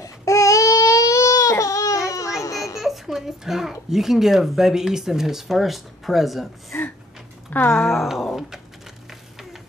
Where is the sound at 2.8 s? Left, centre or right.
Centre.